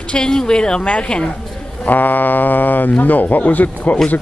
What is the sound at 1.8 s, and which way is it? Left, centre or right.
Speech, left.